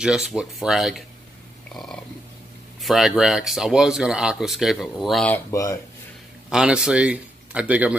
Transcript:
Just with Fragrax. I was going to aquascape it with rock, but honestly, I think I'm